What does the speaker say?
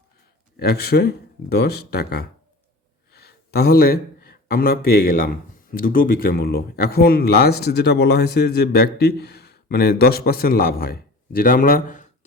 110 টাকা। তাহলে আমরা পেয়ে গেলাম দুটো বিক্রয় মূল্য। এখন লাস্ট যেটা বলা হয়েছে যে ব্যাগটি মানে 10% লাভ হয়, যেটা আমরা